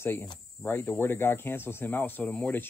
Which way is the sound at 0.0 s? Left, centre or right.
Left.